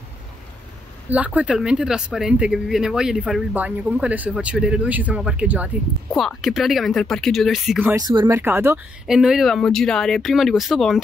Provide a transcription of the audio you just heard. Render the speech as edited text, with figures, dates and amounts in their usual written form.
L'acqua è talmente trasparente che vi viene voglia di fare il bagno. Comunque adesso vi faccio vedere dove ci siamo parcheggiati. Qua, che praticamente è il parcheggio del Sigma, il supermercato, e noi dovevamo girare prima di questo ponte.